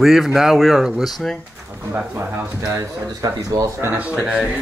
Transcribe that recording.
Leave now, we are listening. Welcome back to my house, guys. I just got these walls finished today.